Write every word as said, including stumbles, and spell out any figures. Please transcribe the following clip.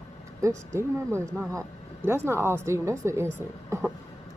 It's steaming, but it's not hot. That's not all steam. That's the incense.